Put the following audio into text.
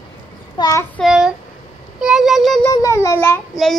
Faisal. La la la la la la la.